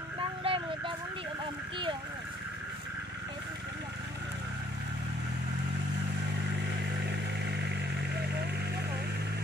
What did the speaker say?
Đang đêm người ta vẫn đi ầm ầm kia.